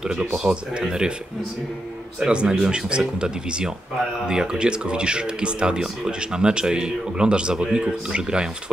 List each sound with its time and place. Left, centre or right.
0.0 s speech: centre
2.1 s speech: centre